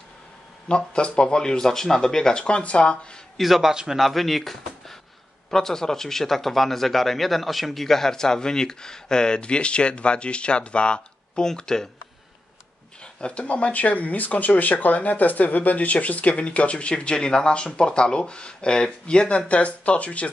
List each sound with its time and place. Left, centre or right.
0.7 s speech: centre
3.3 s speech: centre
13.0 s speech: left